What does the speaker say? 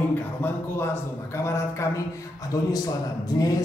Romanková s dvoma kamarátkami a doniesla nám dnes.